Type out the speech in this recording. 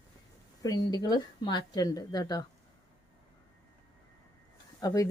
പ്രിന്റുകൾ മാറ്റമുണ്ട് ഇതാട്ടോ. അപ്പോൾ.